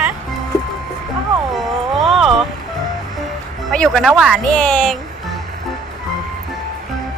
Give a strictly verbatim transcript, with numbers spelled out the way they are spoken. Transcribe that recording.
โอ้โห มาอยู่กับน้าหวานนี่เอง